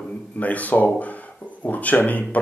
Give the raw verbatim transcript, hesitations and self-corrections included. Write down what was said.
Nejsou určený.